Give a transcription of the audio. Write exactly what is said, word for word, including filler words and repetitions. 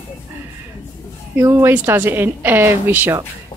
He always does it in every shop.